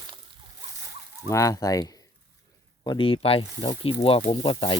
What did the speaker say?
มาใส่ ก็ดีไปแล้วขี้วัวผมก็ใส่